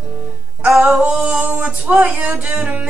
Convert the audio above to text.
Oh, it's what you do to me.